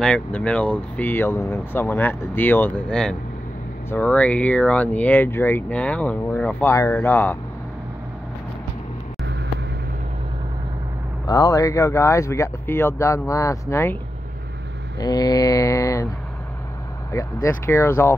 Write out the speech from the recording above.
Out in the middle of the field, and then someone had to deal with it then. So we're right here on the edge right now, and we're gonna fire it off. Well, there you go, guys. We got the field done last night, and I got the disc harrows all